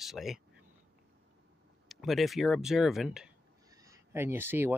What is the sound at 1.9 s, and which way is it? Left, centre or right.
Speech, centre.